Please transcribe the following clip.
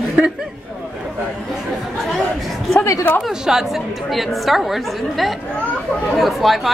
So they did all those shots in Star Wars, didn't it? Do the flyby.